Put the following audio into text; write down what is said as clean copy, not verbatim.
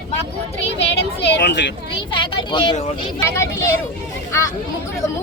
మాకు 3 మేడమ్స్ లేరు, 3 ఫ్యాకల్టీ లేరు, 3 ఫ్యాకల్టీ లేరు. ముగ్గురు.